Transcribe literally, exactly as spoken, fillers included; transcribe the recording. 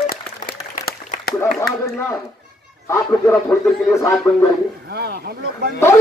साज ना, आप लोग जरा थोड़ी देर के लिए साथ बन जाइए। हाँ, हम लोग बन।